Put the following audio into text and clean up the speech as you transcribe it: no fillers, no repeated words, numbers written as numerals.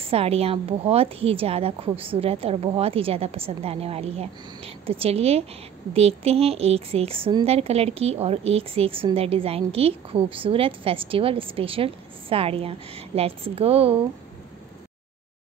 साड़ियाँ बहुत ही ज़्यादा खूबसूरत और बहुत ही ज़्यादा पसंद आने वाली है। तो चलिए देखते हैं एक से एक सुंदर कलर की और एक से एक सुंदर डिज़ाइन की खूबसूरत फेस्टिवल स्पेशल साड़ियाँ। Let's go.